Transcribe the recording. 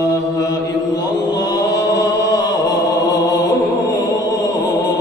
إلا الله.